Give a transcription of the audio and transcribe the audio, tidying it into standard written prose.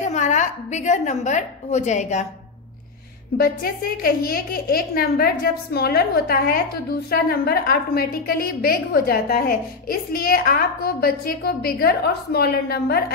हमारा bigger number हो जाएगा। बच्चे से कहिए कि एक नंबर जब स्मॉलर होता है तो दूसरा number automatically big हो जाता है, इसलिए आपको बच्चे को बिगर और स्मॉलर नंबर।